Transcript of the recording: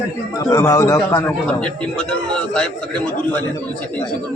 भाऊ, धक्का नको. आमच्या टीमबद्दल साहेब, सगळे मजुरीवाले आहेत, 200-300.